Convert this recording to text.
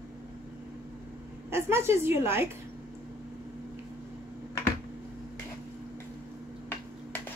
As much as you like.